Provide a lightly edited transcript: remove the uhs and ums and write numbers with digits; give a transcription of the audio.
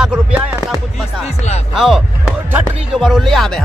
रुपया ऐसा कुछ बता। 30 लाख। हाँ, ठटरी जो बरो ले आवे।